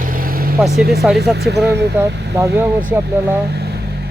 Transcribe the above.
500 ते 750पर्यंत मिळतात. 10व्या वर्षी आपल्याला.